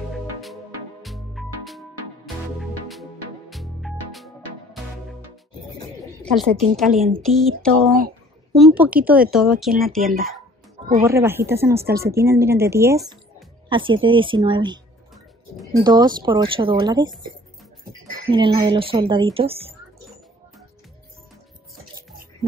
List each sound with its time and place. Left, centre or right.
0.1 s music: centre
3.4 s music: centre
6.3 s speech: centre
15.8 s speech: centre
18.3 s speech: centre